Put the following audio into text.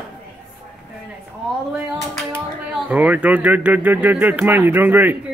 Very nice. All the way, all the way, all the way, all the way. Oh, go, good, good, good, good, good. Come on, you're doing great.